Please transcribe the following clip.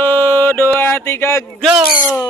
2, 3, go!